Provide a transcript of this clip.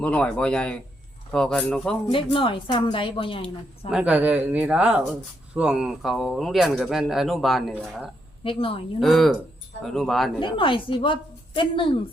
บ่น้อยบ่ใหญ่เท่ากันน้องเขา เด็กหน่อยซ้ำใดบ่ใหญ่นั่นซ้ำ มันก็นี่ละช่วงเขาโรงเรียนก็แม่นอนุบาลนี่ล่ะ เด็กหน่อยอยู่ เอ เนาะ อ อนุบาลนี่ล่ะ เด็กหน่อยสิว่าเป็นหนึ่ง